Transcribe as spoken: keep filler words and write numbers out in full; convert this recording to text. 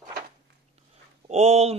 All.